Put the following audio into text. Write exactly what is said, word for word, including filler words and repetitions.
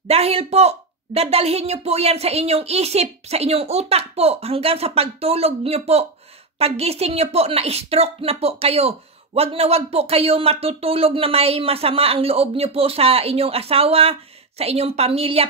Dahil po, dadalhin niyo po yan sa inyong isip, sa inyong utak po, hanggang sa pagtulog niyo po. Paggising niyo po, na-stroke na po kayo. Wag na wag po kayo matutulog na may masama ang loob niyo po sa inyong asawa, sa inyong pamilya.